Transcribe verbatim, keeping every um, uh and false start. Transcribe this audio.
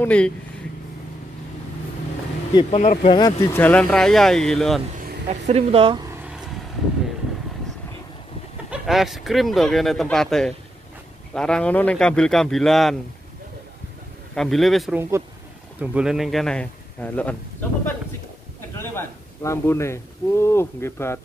Nih. Iki penerbangan di jalan raya iki lho. Ekstrim toh. Es krim to kene tempate. Larang ngono ning kambil-kambilan. Kambile wis rungkut. Dumbule ning kene. Nah, lho. Coba, Pan, sing ngedole, Pan. Lampune. Uh, nggih.